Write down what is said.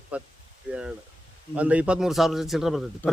22, ಒಂದು 23,000 ಚಿಲ್ಲರೆ ಬರ್ತೈತಿ.